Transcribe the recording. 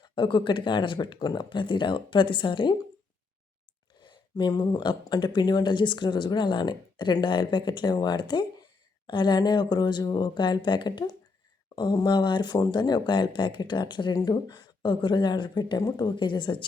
ఒక్కొక్కటిగా ఆర్డర్ పెట్టుకున్నాం. ప్రతిసారి మేము అంటే పిండి వంటలు చేసుకునే రోజు కూడా అలానే 2 ఆయిల్ ప్యాకెట్లు ఏమో వాడితే, అలానే ఒకరోజు ఒక ఆయిల్ ప్యాకెట్ మా వారి ఫోన్తోనే ఒక ఆయిల్ ప్యాకెట్ అట్లా 2 ఒకరోజు ఆర్డర్ పెట్టాము. 2 kgs వచ్చి.